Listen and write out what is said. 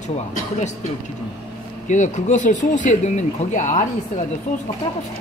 좋아. 콜레스테롤 줄이는. 그래서 그것을 소스에 넣으면 거기에 알이 있어가지고 소스가 빨갛게.